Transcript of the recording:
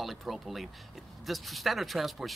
Polypropylene. The standard transport